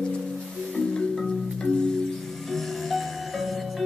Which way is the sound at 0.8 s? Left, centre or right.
Centre.